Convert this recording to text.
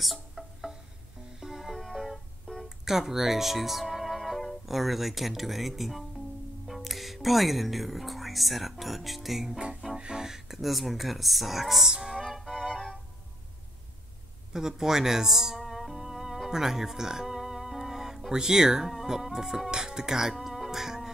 Copyright issues. I really can't do anything. Probably get a new recording setup, don't you think? 'Cause this one kind of sucks. But the point is, we're not here for that. We're here, well, for the guy.